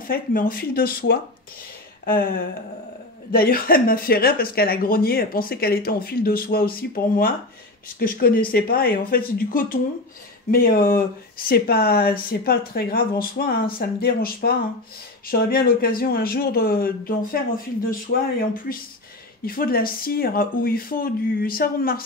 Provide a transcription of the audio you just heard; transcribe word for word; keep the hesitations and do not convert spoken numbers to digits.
Fait, mais en fil de soie. Euh, d'ailleurs, elle m'a fait rire parce qu'elle a grogné, elle pensait qu'elle était en fil de soie aussi pour moi, puisque je connaissais pas, et en fait c'est du coton, mais euh, c'est pas, c'est pas très grave en soi, hein, ça me dérange pas. Hein. J'aurais bien l'occasion un jour de, d'en faire en fil de soie, et en plus il faut de la cire ou il faut du savon de Marseille.